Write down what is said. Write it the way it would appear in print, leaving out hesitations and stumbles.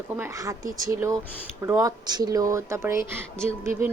রকমের হাতি ছিল, রথ ছিল, তারপরে যে বিভিন্ন।